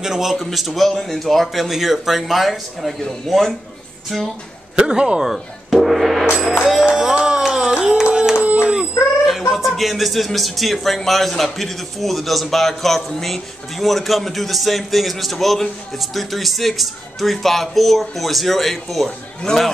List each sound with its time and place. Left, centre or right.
0.0 s speech: centre
4.7 s speech: centre
5.2 s gong: centre
6.6 s music: centre
7.5 s a sound: centre
9.5 s speech: centre
19.5 s a man's voice: centre